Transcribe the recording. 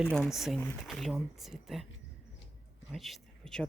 Льон синій, такий льон цвіте. Бачите, початок.